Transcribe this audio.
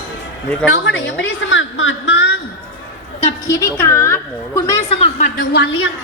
นี่ก็ น้องคนไหนยังไม่ได้สมัครบัตรบ้าง กับคิดดี้การ์ดคุณแม่สมัครบัตร The 1 หรือยัง